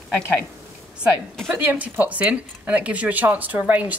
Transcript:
You put the empty pots in and that gives you a chance to arrange